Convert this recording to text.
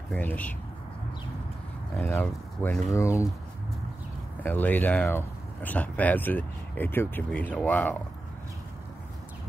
Finished. And I went in the room and lay down. That's how fast it took to me. So wow.